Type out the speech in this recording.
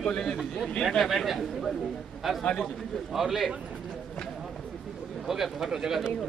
को लेने दीजिए। बैठ जा, बैठ जा। और ले हो गया तो हटो, जगह दो।